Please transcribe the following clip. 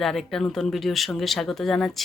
আরেকটা নতুন ভিডিওর সঙ্গে স্বাগত জানাচ্ছি।